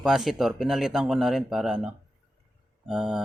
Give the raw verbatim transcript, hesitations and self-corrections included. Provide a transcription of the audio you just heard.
Capacitor, pinalitan ko na rin para ano, uh,